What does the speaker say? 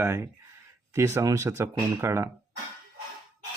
आहे. 30 अंशाचा कोन काढा.